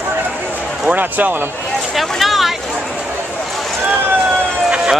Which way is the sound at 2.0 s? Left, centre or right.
Centre.